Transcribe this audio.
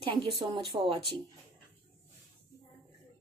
Thank you so much for watching.